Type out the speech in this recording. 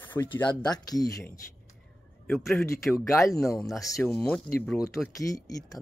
Foi tirado daqui, gente. Eu prejudiquei o galho? Não. Nasceu um monte de broto aqui e tá